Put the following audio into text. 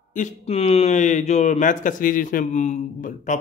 इस जो मैच का सीरीज इसमें टॉप।